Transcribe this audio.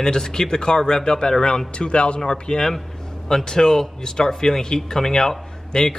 And then just keep the car revved up at around 2,000 RPM until you start feeling heat coming out. Then you